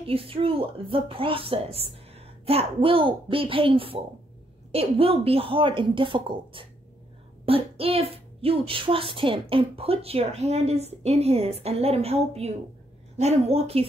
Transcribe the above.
You through the process that will be painful. It will be hard and difficult. But if you trust him and put your hand in his and let him help you, let him walk you